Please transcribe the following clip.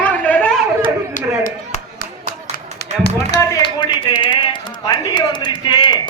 அவர் சொல்லிட்டு இருக்கிறாரு. என் பொண்டாட்டிய கூட்டிட்டு பண்டிகை வந்துருச்சு.